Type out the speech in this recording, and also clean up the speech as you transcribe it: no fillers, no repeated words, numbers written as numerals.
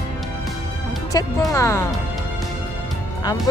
책궁아. 안.